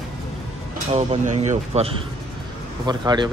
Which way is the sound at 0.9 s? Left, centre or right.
Centre.